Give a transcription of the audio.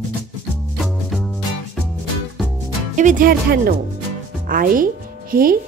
विद्यार्थ्यांनो, आई ही.